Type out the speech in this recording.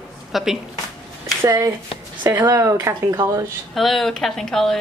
Puppy. Say hello, Kathleen College. Hello, Kathleen College.